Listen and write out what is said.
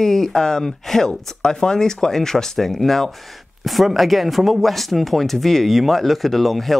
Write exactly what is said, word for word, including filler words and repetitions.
The um, hilt, I find these quite interesting. Now, from again, from a Western point of view, you might look at a long hilt.